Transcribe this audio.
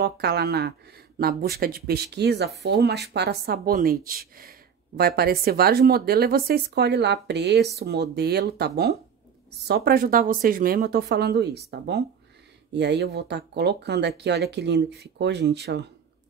Colocar lá na busca de pesquisa, formas para sabonete. Vai aparecer vários modelos e você escolhe lá preço, modelo, tá bom? Só para ajudar vocês mesmo eu tô falando isso, tá bom? E aí eu vou tá colocando aqui, olha que lindo que ficou, gente, ó.